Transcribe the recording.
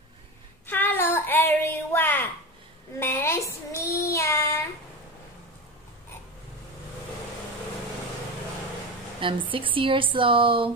Hello everyone, my name is Mia. I'm 6 years old.